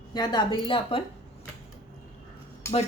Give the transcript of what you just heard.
या दाबेलीला आपण.